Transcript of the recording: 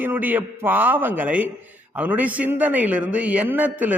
பாவங்களை அவனுடைய சிந்தனையிலிருந்து, எண்ணத்திலிருந்து.